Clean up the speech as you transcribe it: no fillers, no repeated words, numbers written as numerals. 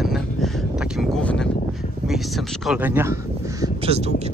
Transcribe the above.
Takim głównym miejscem szkolenia przez długi,